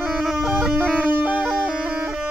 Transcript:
(no speech)